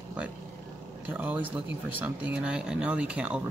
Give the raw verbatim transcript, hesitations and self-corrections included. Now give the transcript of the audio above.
But they're always looking for something, and I, I know they can't over.